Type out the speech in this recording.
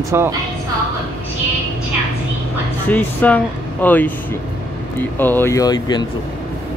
车 7321型12212一编组。